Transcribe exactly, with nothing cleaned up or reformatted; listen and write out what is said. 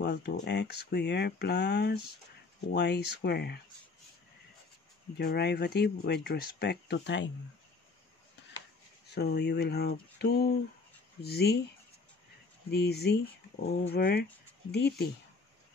Equal to x square plus y square. Derivative with respect to time. So you will have two z dz over dt.